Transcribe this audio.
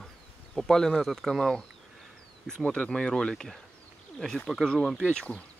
Попали на этот канал и смотрят мои ролики. Значит, покажу вам печку.